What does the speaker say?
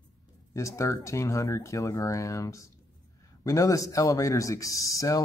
is 1,300 kilograms. We know this elevator is accelerating.